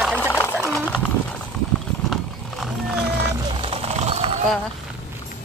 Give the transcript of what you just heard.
Kenceng-kenceng. Apa?